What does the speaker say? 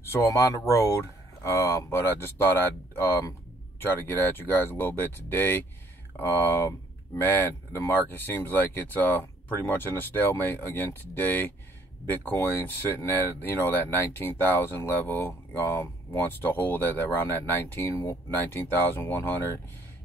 So I'm on the road, but I just thought I'd try to get at you guys a little bit today. Man, the market seems like it's pretty much in a stalemate again today. Bitcoin sitting at, you know, that 19,000 level, wants to hold at around that 19,100.